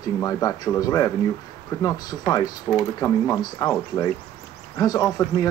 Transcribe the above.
My bachelor's revenue could not suffice for the coming month's outlay, has offered me a